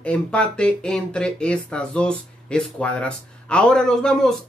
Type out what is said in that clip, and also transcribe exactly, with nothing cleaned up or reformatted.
Empate entre estas dos escuadras. Ahora nos vamos.